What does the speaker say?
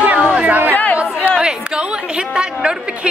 Yes, yes. Okay, go hit that notification.